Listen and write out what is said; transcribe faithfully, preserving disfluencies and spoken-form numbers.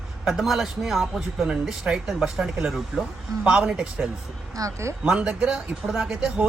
పెద్ద Mahalakshmi opposite లోనండి, straight bus స్టాండ్కి వెళ్ళే రూట్ లో పావని టెక్స్టైల్స్. ఓకే. మన దగ్గర ఇప్పుడు దాకైతే.